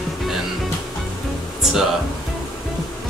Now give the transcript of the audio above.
And it's